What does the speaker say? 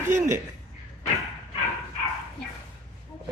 තියෙන්නේ.